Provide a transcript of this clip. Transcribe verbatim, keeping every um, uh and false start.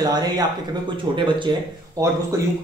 चला रहे हैं या आपके घर में कोई छोटे बच्चे हैं और उसको यूं।